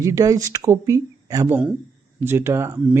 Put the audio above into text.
Digitised copy এবং যেটা।